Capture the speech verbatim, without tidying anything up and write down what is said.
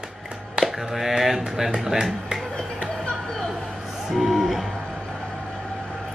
Keren, keren, keren. Si.